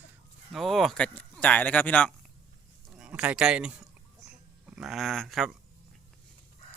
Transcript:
โอ้กระจายเลยครับพี่น้อง ไข่ไก่นี่ มาครับ